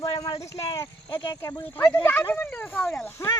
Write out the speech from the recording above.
मला दिसल्या एका एका बुळीत हात घातला. म्हणली कावळ्याला. हा.